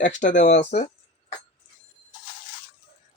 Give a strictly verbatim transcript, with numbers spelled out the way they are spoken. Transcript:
Extra দেওয়া আছে।